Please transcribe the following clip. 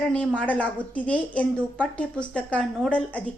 ಮಾಡಲಾಗುತ್ತಿದೆ ಎಂದು ಪಠ್ಯಪುಸ್ತಕ ನೋಡಲ್ ಅಧಿಕಾರಿ.